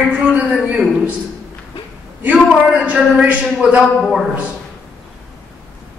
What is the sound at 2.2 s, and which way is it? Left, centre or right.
A man's voice, centre.